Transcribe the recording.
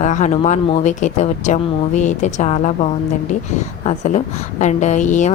హనుమాన్ మూవీకి అయితే వచ్చాము. మూవీ అయితే చాలా బాగుందండి అసలు. అండ్.